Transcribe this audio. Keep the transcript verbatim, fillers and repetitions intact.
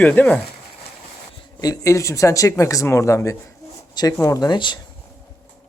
Değil mi? El- Elif'ciğim sen çekme kızım oradan bir. Çekme oradan hiç.